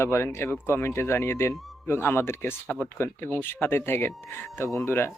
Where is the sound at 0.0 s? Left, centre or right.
Left.